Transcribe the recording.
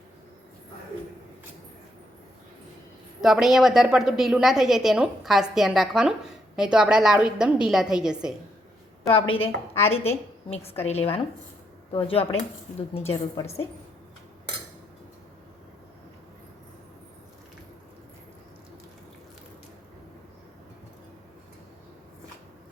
તો આપણે અહીંયા વધારે પડતું ઢીલું ના થઈ જાય તેનું ખાસ ધ્યાન રાખવાનું, નહીં તો આપણા લાડુ એકદમ ઢીલા થઈ જશે. તો આપણી રીતે આ રીતે મિક્સ કરી લેવાનું. તો હજુ આપણે દૂધની જરૂર પડશે.